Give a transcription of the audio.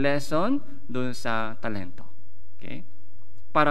Lesson doon sa talento. Okay? Para